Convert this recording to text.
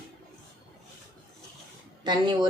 தண்ணி.